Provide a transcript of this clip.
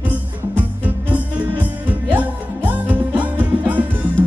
เยอะเยอะเยอะเยอะ